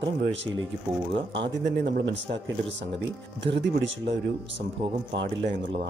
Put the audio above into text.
വേഴ്ചയിലേക്ക് പോവുക. ആദ്യം തന്നെ നമ്മൾ മനസ്സിലാക്കേണ്ട ഒരു സംഗതി, ധൃതി പിടിച്ചുള്ള ഒരു സംഭോഗം പാടില്ല എന്നുള്ളതാണ്.